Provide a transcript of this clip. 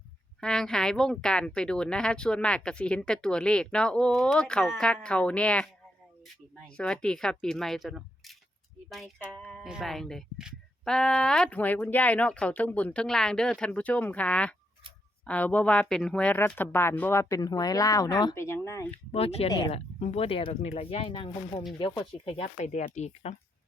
ห่างหายวงการไปโดนนะคะ ส่วนมากก็สิเห็นแต่ตัวเลขเนาะ โอ้ เข้าคักเข้าแน่ ปีใหม่ สวัสดีค่ะ ปีใหม่จ้ะเนาะ ปีใหม่ค่ะ บ๊ายบายเลย ป๊าด หวยคุณยายเนาะ เข้าทั้งบนทั้งล่างเด้อท่านผู้ชมค่ะ บ่ว่าเป็นหวยรัฐบาล บ่ว่าเป็นหวยลาวเนาะ เป็นยังไง บ่เขียนนี่ล่ะ บ่แดดดอกนี่ล่ะ ยายนั่งห่มๆ เดี๋ยวก็สิขยับไปแดดอีกเนาะ